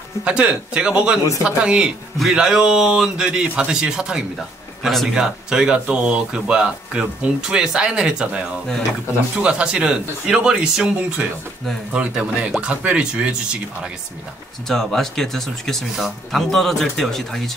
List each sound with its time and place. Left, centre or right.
0.2 s speech: centre
14.7 s speech: centre